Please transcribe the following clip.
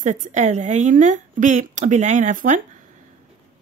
العين بالعين عفوا.